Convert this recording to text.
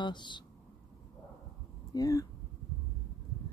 Yeah.